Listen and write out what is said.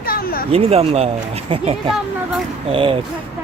Damla. Yeni Damla. Yeni damla bak. Evet.